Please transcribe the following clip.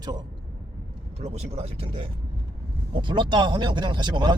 불러보신 분은 아실 텐데 뭐 불렀다 하면 그냥 다시 뭐만.